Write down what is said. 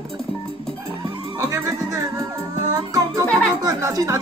OK，Go go go go go，拿去拿。